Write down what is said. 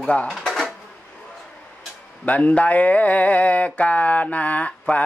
Bandai kana.